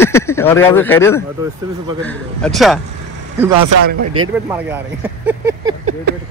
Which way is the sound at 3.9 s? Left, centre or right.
Right.